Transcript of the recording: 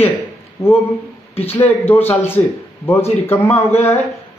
है वो पिछले 1-2 साल से बहुत ही निकम्मा हो गया है।